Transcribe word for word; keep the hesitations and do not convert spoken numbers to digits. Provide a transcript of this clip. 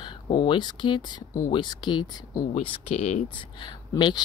Whisk it, whisk it, whisk it. Make